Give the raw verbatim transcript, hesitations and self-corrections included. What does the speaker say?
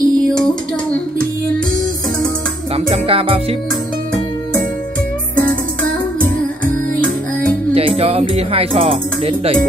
tám trăm k bao ship. Chạy cho âm ly hai sò đến đẩy.